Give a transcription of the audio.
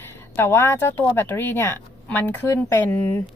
แต่ว่าเจ้าตัวแบตเตอรี่เนี่ย มันขึ้นเป็น